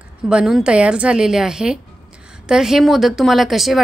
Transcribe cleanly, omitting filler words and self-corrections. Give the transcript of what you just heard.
बनून तयार झालेले आहे. तर हे मोदक तुम्हाला कसे